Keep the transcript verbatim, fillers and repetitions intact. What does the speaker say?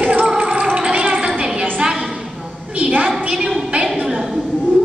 No digas tonterías, Aggie. Mirad, tiene un péndulo.